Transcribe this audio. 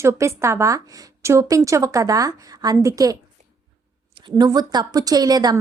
చూపిస్తావా? చూపించవు కదా. అందుకే నువ్వు తప్పు చేయలేదమ్మా.